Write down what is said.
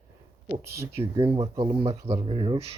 32 gün bakalım ne kadar veriyor.